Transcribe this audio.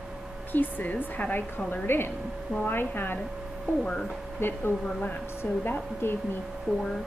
pieces had I colored in? Well, I had 4 that overlapped, so that gave me 4